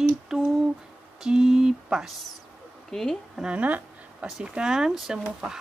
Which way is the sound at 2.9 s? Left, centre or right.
Centre.